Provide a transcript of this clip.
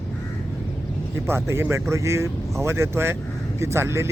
ही पाहता, ही मेट्रो जी आवाज येतो आहे ती चाललेली.